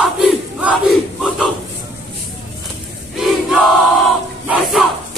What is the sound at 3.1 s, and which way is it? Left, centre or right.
Crowd, centre.